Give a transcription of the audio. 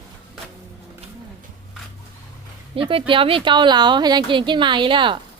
มีก๋วยเตี๋ยวมีเกาเหลาให้ยังกินกินมาอีกแล้ว